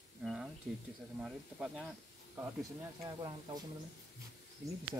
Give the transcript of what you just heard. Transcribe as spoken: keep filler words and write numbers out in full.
Nah, di Desa Semari tepatnya, kalau dusunnya saya kurang tahu teman-teman. Ini bisa.